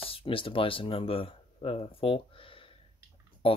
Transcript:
Mr. Bison number 4.